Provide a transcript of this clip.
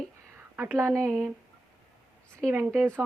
అట్లానే శ్రీ వెంకటేశ్వర.